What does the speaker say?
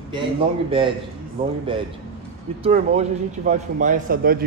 Long bed, long bed. E turma, hoje a gente vai filmar essa Dodge.